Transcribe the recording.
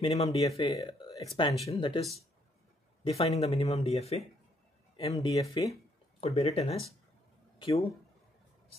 Minimum DFA expansion, that is defining the minimum DFA. MDFA could be written as Q